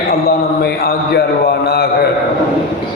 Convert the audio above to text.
அல்லாஹ் நம்மை ஆக்கி அருள்வானாக.